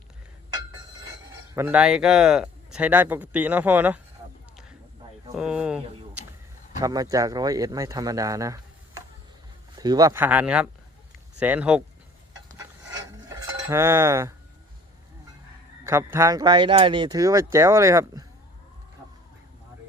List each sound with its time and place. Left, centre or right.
1.5 s speech: centre
5.3 s speech: centre
13.3 s cutlery: centre
15.8 s speech: centre